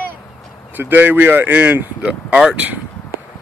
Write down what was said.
Today we are in the art.